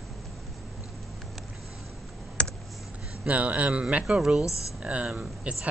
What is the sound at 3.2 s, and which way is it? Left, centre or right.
Speech, right.